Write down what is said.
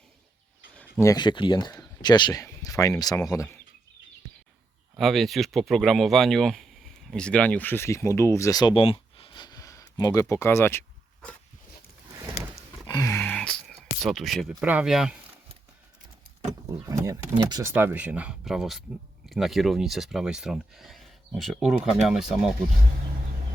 Niech się klient cieszy fajnym samochodem. A więc już po programowaniu i zgraniu wszystkich modułów ze sobą mogę pokazać, co tu się wyprawia. Kurwa, nie przestawię się na kierownicę z prawej strony. Także uruchamiamy samochód.